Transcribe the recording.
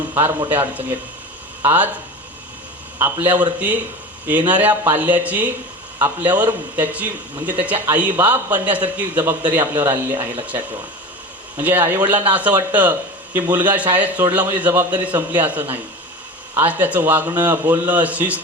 फार मोठ्या अडचणी आहेत. आज आपल्यावरती येणाऱ्या पाल्याची आपल्यावर त्याची म्हणजे त्याचे आईबाप बनण्यासारखी जबाबदारी आपल्यावर आलेली आहे, लक्षात ठेवा. म्हणजे आईवडिलांना असं वाटतं की मुलगा शाळेत सोडला म्हणजे जबाबदारी संपली, असं नाही. आज त्याचं वागणं, बोलणं, शिस्त.